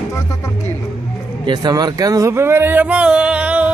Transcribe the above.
Todo está tranquilo. Ya está marcando su primera llamada.